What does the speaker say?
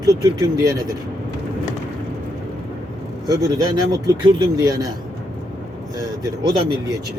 Türk'üm diyenedir. Öbürü de ne mutlu Kürdüm diyenedir. O da milliyetçilik.